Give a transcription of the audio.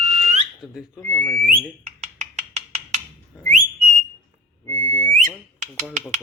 তো দেখুন আমার ভেন্ডি, হ্যাঁ, ভেন্ডি এখন গল্প।